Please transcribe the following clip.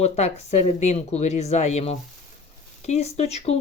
Отак серединку вирізаємо кісточку.